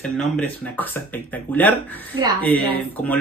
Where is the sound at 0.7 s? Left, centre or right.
Centre.